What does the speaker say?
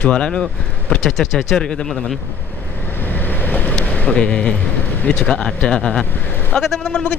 Jualan itu berjajar-jajar ya teman-teman. Oke, ini juga ada. Oke teman-teman, mungkin.